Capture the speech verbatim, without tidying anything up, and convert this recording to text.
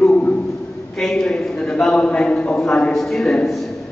Group catering for the development of library students.